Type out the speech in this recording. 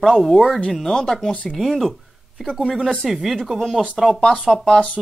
Para o Word não está conseguindo? Fica comigo nesse vídeo que eu vou mostrar o passo a passo.